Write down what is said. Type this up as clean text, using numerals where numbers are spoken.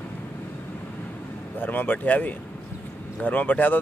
घर में बैठिया भी, घर में बैठिया तो।